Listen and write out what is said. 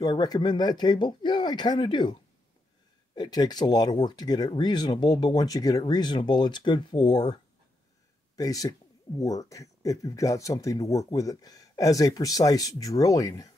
Do I recommend that table? Yeah, I kind of do. It takes a lot of work to get it reasonable, but once you get it reasonable, it's good for basic work if you've got something to work with it. As a precise drilling